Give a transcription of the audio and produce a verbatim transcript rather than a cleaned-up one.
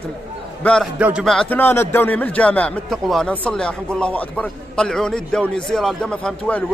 البارح داو جماعتنا، أنا داوني من الجامع من التقوى، أنا نصلي راح نقول الله أكبر، طلعوني داوني زيرالدا، ما فهمت والو.